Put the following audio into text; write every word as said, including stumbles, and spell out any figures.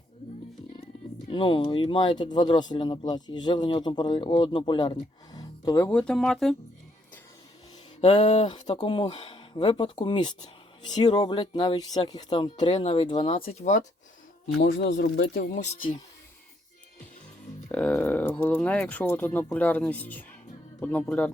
Ну, і маєте два дроселя на платі, і живлення однополярне, то ви будете мати е, в такому випадку міст. Всі роблять навіть всяких там три, навіть дванадцять ват можна зробити в мості. Е, головне, якщо от однополярність, однополярне.